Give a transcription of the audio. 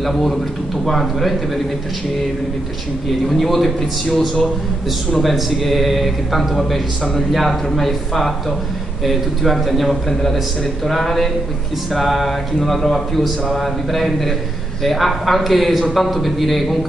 Lavoro, per tutto quanto, veramente per rimetterci in piedi. Ogni voto è prezioso, nessuno pensi che tanto vabbè ci stanno gli altri, ormai è fatto, tutti quanti andiamo a prendere la tessera elettorale, chi non la trova più se la va a riprendere, anche soltanto per dire comunque.